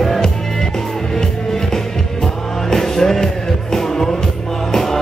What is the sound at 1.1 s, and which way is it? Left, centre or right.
Music, centre.